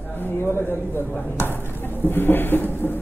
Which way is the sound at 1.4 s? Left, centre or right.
Left.